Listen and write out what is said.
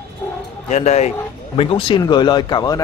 Nhân đây, mình cũng xin gửi lời cảm ơn.